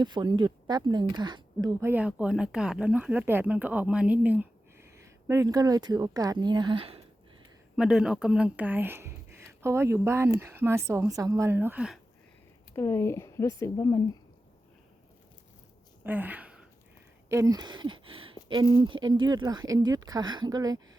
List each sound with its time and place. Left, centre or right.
0.0 s speech: centre
7.8 s speech: centre
12.7 s speech: centre
16.0 s speech: centre